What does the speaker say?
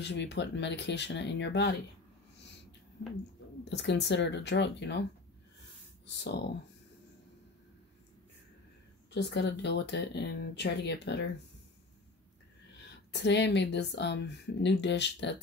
Should be putting medication in your body. That's considered a drug, you know? So, just gotta deal with it and try to get better. Today I made this new dish that